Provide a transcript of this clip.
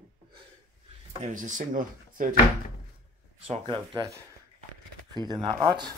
There is a single 13 socket outlet feeding that lot.